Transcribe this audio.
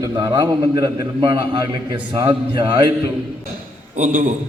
ರಾಮ ಮಂದಿರ ನಿರ್ಮಾಣ ಆಗಲಿಕ್ಕೆ ಸಾಧ್ಯ ಆಯಿತು. ಒಂದು.